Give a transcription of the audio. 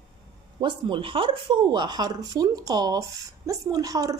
واسم الحرف هو حرف القاف. ما اسم الحرف؟